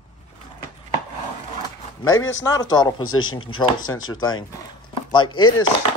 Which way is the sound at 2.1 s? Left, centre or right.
Left.